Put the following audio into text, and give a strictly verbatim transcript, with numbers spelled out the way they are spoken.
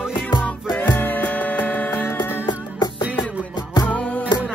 He won't fail. I've seen it with my own.